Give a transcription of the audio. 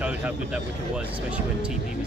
Showed how good that wicket was, especially when TP was.